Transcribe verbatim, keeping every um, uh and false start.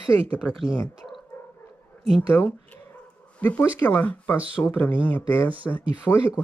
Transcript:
Feita para cliente. Então, depois que ela passou para mim a peça e foi recortada,